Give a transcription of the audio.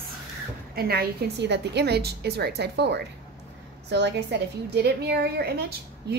And now you can see that the image is right side forward. So like I said, if you didn't mirror your image, you